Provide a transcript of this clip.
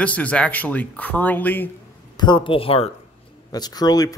This is actually curly Purpleheart. That's curly